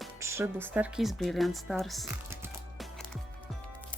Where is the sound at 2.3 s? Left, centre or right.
Centre.